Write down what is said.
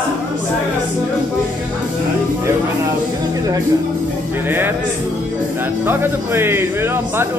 É o canal aqui do Recanto. Direto da Toca do Coelho, melhor bar do